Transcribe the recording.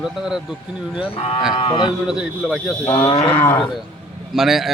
মুরাদনগরের দক্ষিণ ইউনিয়ন, কটা ইউনিয়ন আছে, এগুলো বাকি আছে, সব জায়গা। মানে।